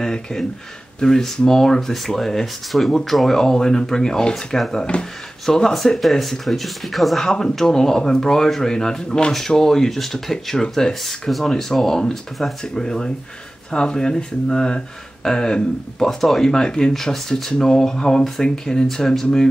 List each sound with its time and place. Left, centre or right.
0.0 s speech: centre
3.3 s speech: centre
5.4 s speech: centre
7.2 s speech: centre
12.6 s speech: centre
16.1 s speech: centre
16.4 s speech: centre